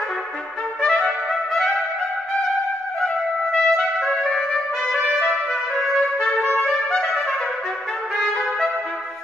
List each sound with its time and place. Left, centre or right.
0.8 s trumpet: centre
3.5 s music: centre
4.2 s trumpet: centre
6.5 s trumpet: centre